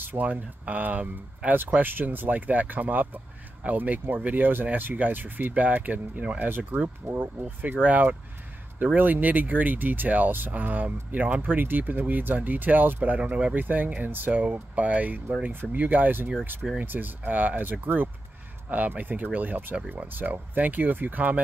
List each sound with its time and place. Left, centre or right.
0.0 s speech: right
13.2 s speech: right
13.6 s speech: right